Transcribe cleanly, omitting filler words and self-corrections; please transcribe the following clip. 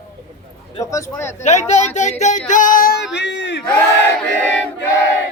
ચોક્કસપણે. જય જય જય જય જય ભીમ.